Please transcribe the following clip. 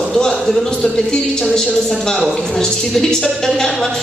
До 95-річчя лишилося 2 роки, значить, слідуюча перерва.